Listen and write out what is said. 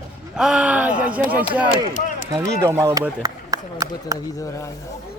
Ай-яй-яй-яй-яй! На відео мало бути. Це має бути на відео реально.